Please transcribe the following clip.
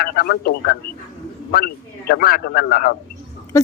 ถ้ามันตรงกัน มันจะมาตัวนั้นล่ะครับ มัน